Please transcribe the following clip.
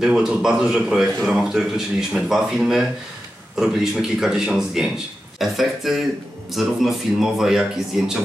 Były to bardzo duże projekty, w ramach których kręciliśmy dwa filmy, robiliśmy kilkadziesiąt zdjęć. Efekty zarówno filmowe, jak i zdjęciowe.